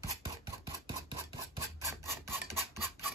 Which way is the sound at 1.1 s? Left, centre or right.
Centre.